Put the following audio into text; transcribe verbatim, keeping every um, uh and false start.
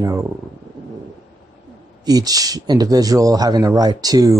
You know, each individual having the right to.